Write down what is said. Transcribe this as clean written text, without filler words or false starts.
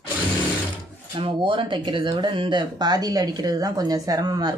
நம்ம ஓரம் தைக்கிறத விட இந்த பாதியில் அடிக்கிறது தான் கொஞ்சம் சிரமமாக இருக்கும்.